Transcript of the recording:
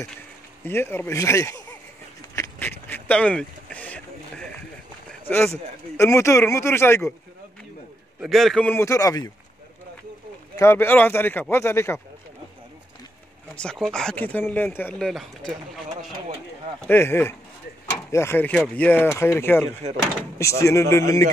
يا ربي مش حي تعمل لي الموتور ايش يقول؟ قال لكم ال moteur à vue carbu. أروح افتح لي capot، افتح لي capot. بصح كون حكيتها من نتاع الآخر تاع إيه. يا خيرك يا ربي، يا خيرك يا ربي. اشتي أنا.